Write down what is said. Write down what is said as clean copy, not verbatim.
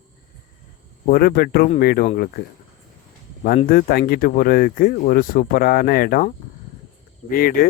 ஒரு பெட்ரூம் வீடு உங்களுக்கு வந்து தங்கிட்டு போகிறதுக்கு ஒரு சூப்பரான இடம் வீடு.